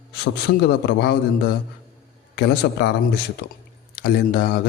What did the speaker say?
ಸತ್ಸಂಗದ ಪ್ರಭಾವದಿಂದ ಕೆಲಸ ಪ್ರಾರಂಭಿಸಿತು. ಅಲ್ಲಿಂದ.